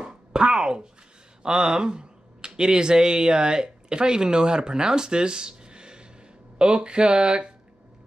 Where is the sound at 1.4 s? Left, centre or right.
Right.